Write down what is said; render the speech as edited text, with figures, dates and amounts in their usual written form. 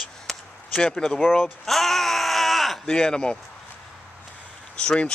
Champion of the world, the Animal. Extreme.